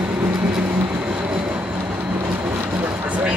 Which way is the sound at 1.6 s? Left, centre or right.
Right.